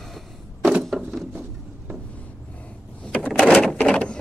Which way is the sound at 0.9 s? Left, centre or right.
Centre.